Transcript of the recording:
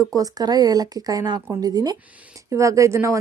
ಅದಕ್ಕೋಸ್ಕರ ಏಲಕ್ಕಿ ಕಾಯಿನ ಹಾಕ್ಕೊಂಡಿದ್ದೀನಿ. ಇವಾಗ ಇದನ್ನು.